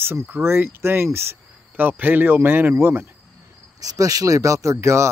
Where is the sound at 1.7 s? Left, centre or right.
Right.